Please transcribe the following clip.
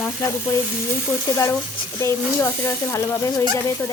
মশলার উপরে দিয়েই করতে পারো, এটা এমনি রসে রসে ভালোভাবে হয়ে যাবে। তো।